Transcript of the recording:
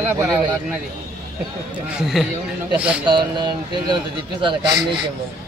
भरावं लागणार आहे. त्या 57 आणि ते म्हणतात ते पिसाला काम नाही मग.